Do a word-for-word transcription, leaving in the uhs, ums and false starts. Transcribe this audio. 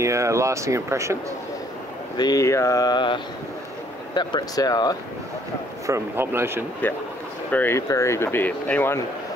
Uh, lasting impressions? The uh, that Brett Sour from Hop Nation, yeah, very, very good beer. Anyone?